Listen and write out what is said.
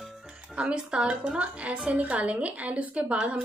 हम इस तार को ना ऐसे निकालेंगे एंड उसके बाद हम